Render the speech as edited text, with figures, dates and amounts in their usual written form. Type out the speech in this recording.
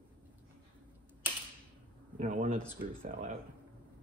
You know, one of the screws fell out.